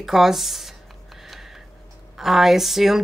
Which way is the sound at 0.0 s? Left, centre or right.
Centre.